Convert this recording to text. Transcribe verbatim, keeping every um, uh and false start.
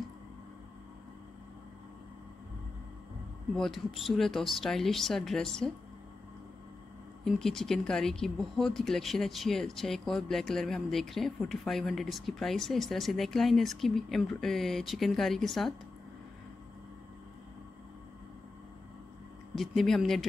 बहुत ही खूबसूरत और स्टाइलिश सा ड्रेस है। इनकी चिकनकारी की बहुत ही कलेक्शन अच्छी है। अच्छा, एक और ब्लैक कलर में हम देख रहे हैं, forty five hundred इसकी प्राइस है। इस तरह से नेक लाइन है इसकी भी चिकनकारी के साथ। जितने भी हमने।